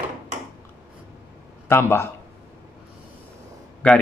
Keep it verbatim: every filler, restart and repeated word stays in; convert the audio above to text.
Tambah.